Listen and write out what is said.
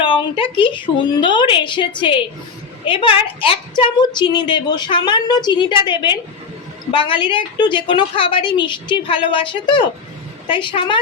রংটা কি সুন্দর এসেছে। এবার 1 চামচ চিনি দেব, সামান্য চিনিটা দেবেন। বাঙালিরা একটু যে কোনো খাবারই মিষ্টি ভালোবাসে তো, তাই সামান্য।